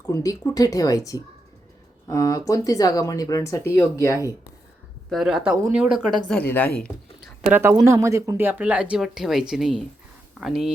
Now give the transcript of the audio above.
कुंडी कुठे ठेवायची, कोणती जागा मनी प्लांटसाठी योग्य आहे? तर आता ऊन एवढं कडक झालेलं आहे, तर आता उन्हामध्ये कुंडी आपल्याला अजिबात ठेवायची नाही आहे. आणि